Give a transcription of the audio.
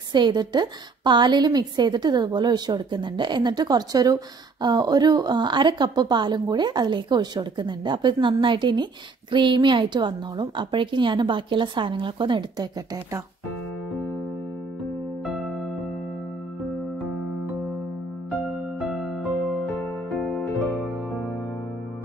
ചെയ്തിട്ട് പാലിൽ മിക്സ് ചെയ്തിട്ട് ഇതുപോലെ ഒഴിച്ചു കൊടുക്കുന്നുണ്ട്. എന്നിട്ട് കുറച്ചൊരു അര കപ്പ് പാലും കൂടി അതിലേക്ക് ഒഴിച്ചു കൊടുക്കുന്നുണ്ട്. അപ്പോൾ ഇത് നന്നായിട്ട് ഇനി ക്രീമി ആയിട്ട് വന്നോളും. അപ്പോഴേക്കും ഞാൻ ബാക്കിയുള്ള സാധനങ്ങളൊക്കെ ഒന്ന് എടുത്തേക്കട്ടെ കേട്ടോ.